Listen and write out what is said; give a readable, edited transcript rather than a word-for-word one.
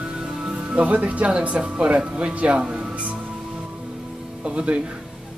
Видих, тягнемося вперед, витягуємось. Вдих.